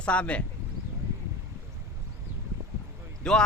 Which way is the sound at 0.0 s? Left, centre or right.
Centre.